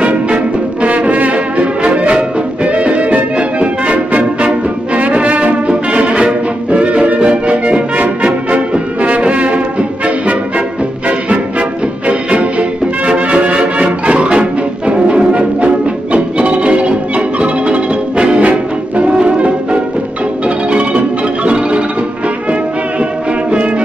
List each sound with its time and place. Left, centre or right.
0.8 s brass instrument: right
6.7 s music: right
7.9 s music: right
18.4 s brass instrument: right
19.2 s music: right
20.4 s marimba: right
21.5 s music: right